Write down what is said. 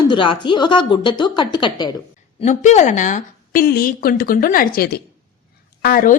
మందు రాసి ఒక గుడ్డతో కట్టుకట్టాడు. నొప్పి వలన పిల్లి కుంటుకుంటూ నడిచేది. ఆ రోజు.